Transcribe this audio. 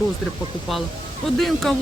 Роздріб покупала. Один кавун.